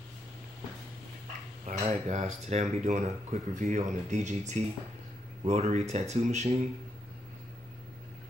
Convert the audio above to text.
Alright guys, today I'm gonna be doing a quick review on the DGT rotary tattoo machine.